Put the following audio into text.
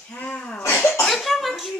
Cow. Look how much.